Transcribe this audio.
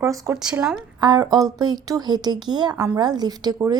Cross করছিলাম। আর অল্প একটু হেঁটে গিয়ে আমরা লিফটে করে।